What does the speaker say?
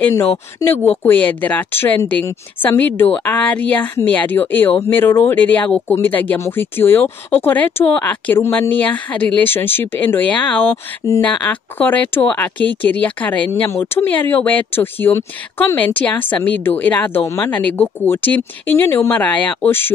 ĩno nĩguo kwĩyethera trending. Samidoh aria mĩario ĩyo mĩrũrũ rĩrĩa agũkũmithagia mũhiki ũyũ ũkoretwo akĩrumania relationship ĩno yao na akoretwo akĩikĩria Karen Nyamu tũmĩario we tũhiũ. Comment ya Samidoh ĩrathoma na nĩ ngũkuoti: "Inyuĩ nĩ ũmaraya ũcio."